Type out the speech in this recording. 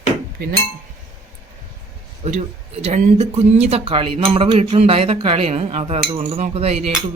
പിന്നെ ഒരു 2 കുഞ്ഞി തക്കാളി, നമ്മുടെ വീട്ടിലുണ്ടായ തക്കാളിയാണ് അത്, അതുകൊണ്ട് നമുക്ക് ധൈര്യമായിട്ട്.